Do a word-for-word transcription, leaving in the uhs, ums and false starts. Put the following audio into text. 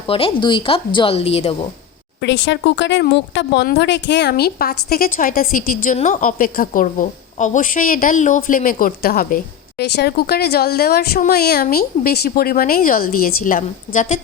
পরে দুই কাপ জল দিয়ে দেবো। প্রেশার কুকারের মুখটা বন্ধ রেখে আমি পাঁচ থেকে ছয়টা সিটির জন্য অপেক্ষা করব। অবশ্যই এটা লো ফ্লেমে করতে হবে। প্রেশার কুকারে জল দেওয়ার সময়ে আমি বেশি পরিমাণেই জল দিয়েছিলাম, যাতে।